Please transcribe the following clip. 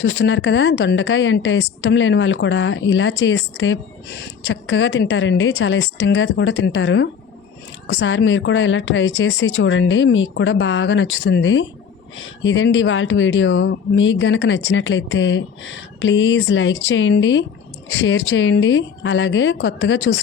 చూస్తున్నారు కదా, దొండకాయ అంటే ఇష్టం లేని వాళ్ళు కూడా ఇలా చేస్తే చక్కగా తింటారండి. చాలా ఇష్టంగా కూడా తింటారు. ఒకసారి మీరు కూడా ఇలా ట్రై చేసి చూడండి, మీకు కూడా బాగా నచ్చుతుంది. ఇదండి ఇవాళ వీడియో. మీకు గనక నచ్చినట్లయితే ప్లీజ్ లైక్ చేయండి, షేర్ చేయండి. అలాగే కొత్తగా చూసిన